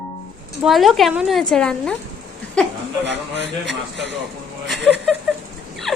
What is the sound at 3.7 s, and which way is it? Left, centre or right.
Speech, right.